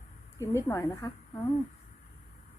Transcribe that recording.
กินนิดหน่อยนะคะ